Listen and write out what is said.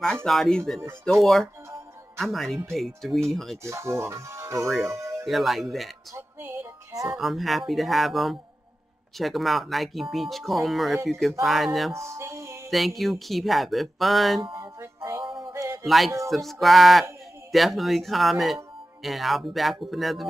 I saw these in the store, I might even pay $300 for them. For real. They're like that. So I'm happy to have them. Check them out, Nike Beachcomber, if you can find them. Thank you. Keep having fun. Like, subscribe. Definitely comment. And I'll be back with another video.